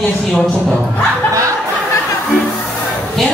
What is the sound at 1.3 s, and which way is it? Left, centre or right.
Laughter, right.